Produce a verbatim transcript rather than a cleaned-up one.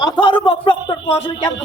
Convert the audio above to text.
অথর্ব proctor প্রশাসনিক campus.